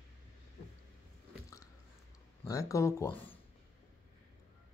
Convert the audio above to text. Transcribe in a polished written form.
Eccolo qua.